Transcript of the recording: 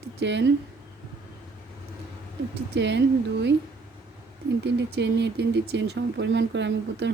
Chain, একটি chain, 2, 3, তিনটি chain নিয়ে তিনটি চেন সম পরিমাণ করে আমি বোতাম।